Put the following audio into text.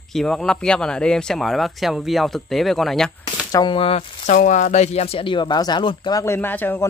Khi mà bác lắp ghép vào này, đây em sẽ mở cho bác xem video thực tế về con này nhá. Sau đây thì em sẽ đi vào báo giá luôn. Các bác lên mã cho con.